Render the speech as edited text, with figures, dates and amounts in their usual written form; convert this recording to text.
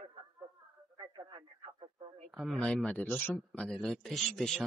Ҳамаи моделҳошон моделҳои пеш пешанд.